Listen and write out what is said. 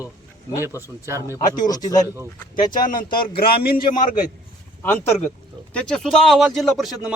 मे पासून, 4 मे पासून पाऊस अतिवृष्टी झाली. हो. त्याच्यानंतर ग्रामीण जे मार्ग आहेत अंतर्गत, त्याचे सुद्धा अहवाल जिल्हा परिषदनं.